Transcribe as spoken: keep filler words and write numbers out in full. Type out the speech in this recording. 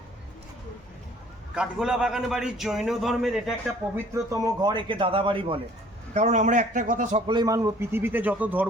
কাঠগোলা বাগান বাড়ির জৈন ধর্মের এটা একটা পবিত্রতম ঘর, একে দাদাবাড়ি বলে। কারণ আমরা একটা কথা সকলেই মানব, পৃথিবীতে যত ধর্ম।